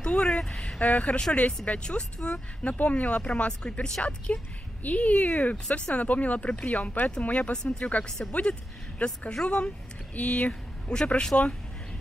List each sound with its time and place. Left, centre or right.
0.0 s a sound: centre
0.4 s speech: centre
0.7 s speech: left
5.9 s speech: left
7.5 s speech: centre
8.3 s speech: left
10.9 s speech: centre